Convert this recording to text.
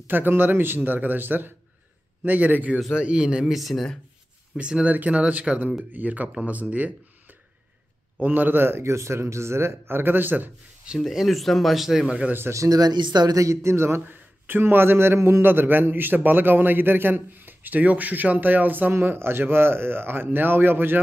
Takımlarım içinde arkadaşlar. Ne gerekiyorsa iğne, misine. Misineleri kenara çıkardım yer kaplamasın diye. Onları da gösteririm sizlere. Arkadaşlar şimdi en üstten başlayayım arkadaşlar. Şimdi ben İstavrit'e gittiğim zaman tüm malzemelerim bundadır. Ben işte balık avına giderken işte yok şu çantayı alsam mı? Acaba ne av yapacağım?